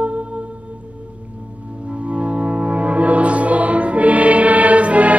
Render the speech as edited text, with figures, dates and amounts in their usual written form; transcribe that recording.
Los confines.